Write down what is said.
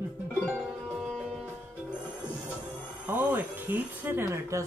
Oh, it keeps it and it does.